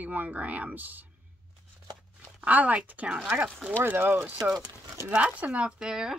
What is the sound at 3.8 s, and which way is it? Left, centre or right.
Speech, right.